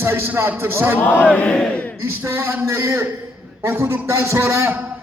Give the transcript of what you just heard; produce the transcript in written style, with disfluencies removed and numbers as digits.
Sayısını artırsın. Amin. İşte o anneyi okuduktan sonra.